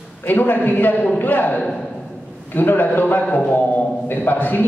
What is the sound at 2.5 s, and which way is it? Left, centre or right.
A man's voice, left.